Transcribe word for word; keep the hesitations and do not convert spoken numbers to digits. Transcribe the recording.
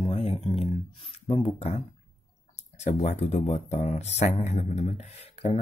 Semua yang ingin membuka sebuah tutup botol seng teman-teman, karena.